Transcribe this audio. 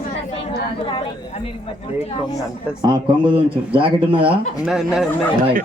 కొంగు దుంచు. జాకెట్ ఉన్నదా? రైట్.